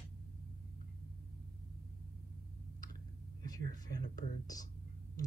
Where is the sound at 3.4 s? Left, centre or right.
Centre.